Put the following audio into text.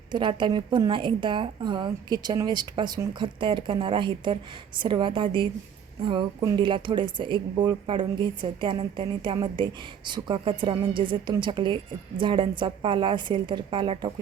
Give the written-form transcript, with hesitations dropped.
तर आता मी पुन्हा एकदा किचन वेस्टपासून खत तयार करणार आहे. तर सर्वात आधी कुंडीला थोडंसं एक बोळ पाडून घ्यायचं. त्यानंतर त्यामध्ये सुका कचरा, म्हणजे जर तुमच्याकडे झाडांचा पाला असेल तर पाला टाकू.